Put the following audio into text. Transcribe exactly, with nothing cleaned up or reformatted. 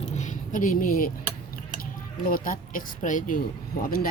พอดีมี โลตัสเอ็กซ์เพรสอยู่หัวบันได